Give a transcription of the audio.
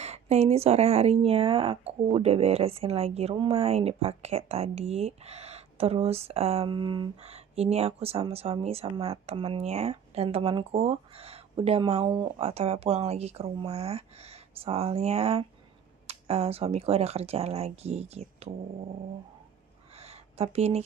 Nah, ini sore harinya aku udah beresin lagi rumah yang dipakai tadi. Terus ini aku sama suami sama temennya dan temanku udah mau OTW pulang lagi ke rumah. Soalnya suamiku ada kerjaan lagi gitu. Tapi ini.